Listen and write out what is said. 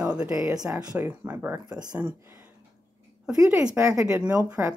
Of the day is actually my breakfast. And a few days back I did meal prep.